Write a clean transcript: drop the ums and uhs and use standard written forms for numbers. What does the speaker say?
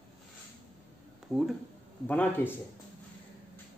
Food बना कैसे?